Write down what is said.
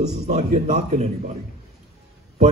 This is not here knocking anybody.